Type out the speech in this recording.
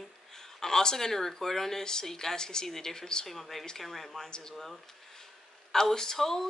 I'm also going to record on this so you guys can see the difference between my baby's camera and mine as well. I was told